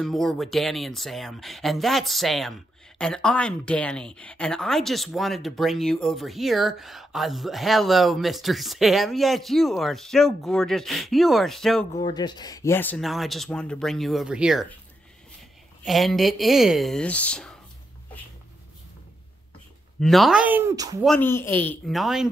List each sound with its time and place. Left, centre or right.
0.0 s speech: centre
11.9 s speech: centre
15.8 s speech: centre
20.0 s speech: centre
21.1 s speech: centre